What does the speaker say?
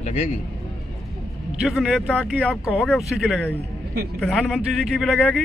लगेगी? जिस नेता की आप कहोगे उसी की लगेगी, प्रधानमंत्री जी की भी लगेगी।